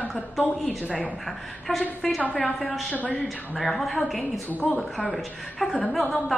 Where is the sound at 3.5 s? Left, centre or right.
Centre.